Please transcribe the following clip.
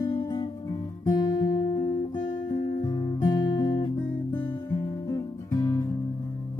(no speech)